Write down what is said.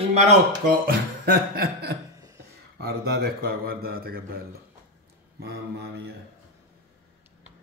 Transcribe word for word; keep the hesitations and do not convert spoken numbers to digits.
In Marocco. Guardate qua, guardate che bello. Mamma mia.